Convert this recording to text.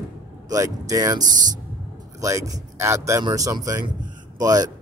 like dance like at them or something. But